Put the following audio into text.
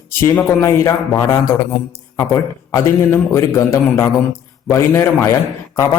ശീമക്കൊന്ന ഇല വാടാൻ തുടങ്ങും. അപ്പോൾ അതിൽ നിന്നും ഒരു ഗന്ധമുണ്ടാകും. വൈകുന്നേരമായാൽ കപ.